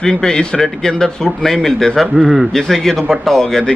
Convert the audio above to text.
Screen पे इस rate के अंदर सूट नहीं मिलते सर। जैसे कि ये दुपट्टा हो गया।